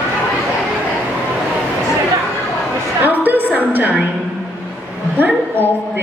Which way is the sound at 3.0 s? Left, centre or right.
Right.